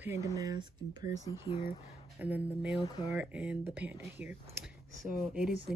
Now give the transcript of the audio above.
Panda mask and Percy here, and then the mail car and the panda here. So it is the